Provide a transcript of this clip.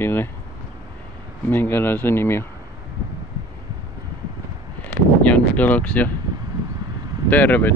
Minkälainen se nimi on? Janttalaksi ja terve.